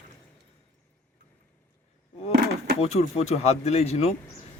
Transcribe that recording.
ও প্রচুর প্রচুর, হাত দিলেই ঝিনুক।